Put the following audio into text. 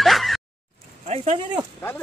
आई, इथं.